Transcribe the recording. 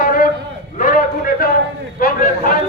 মানুষ, লড়াকু নেতা, কংগ্রেস।